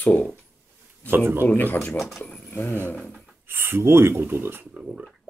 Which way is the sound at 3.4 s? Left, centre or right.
Right.